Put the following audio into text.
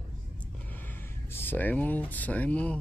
Same old, same old.